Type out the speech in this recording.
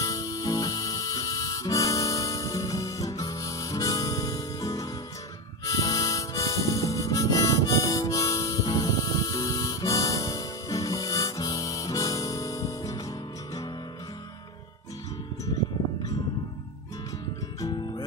(no speech)